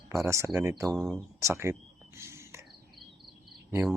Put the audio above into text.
Para sa ganitong sakit. Yung